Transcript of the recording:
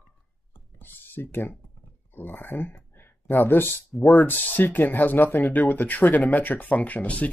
Secant line. Now this word secant has nothing to do with the trigonometric function. The secant